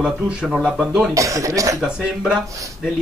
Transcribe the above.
Latouche non l'abbandoni, perché Crescita sembra